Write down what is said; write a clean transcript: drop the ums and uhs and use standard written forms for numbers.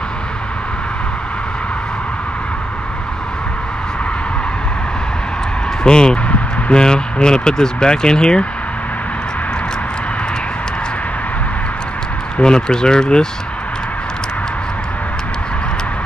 Boom. Now I'm going to put this back in here. I want to preserve this.